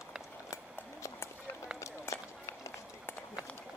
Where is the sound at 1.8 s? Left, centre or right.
Left.